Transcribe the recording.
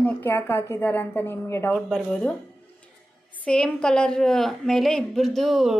Neck ಯಾಕೆ ಹಾಕಿದ್ದಾರೆ ಅಂತ ನಿಮಗೆ ಡೌಟ್ ಬರ್ಬೋದು. ಸೇಮ್ ಕಲರ್ ಮೇಲೆ ಇಬ್ಬರದು.